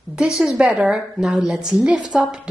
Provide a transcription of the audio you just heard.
This is better. Now let's lift up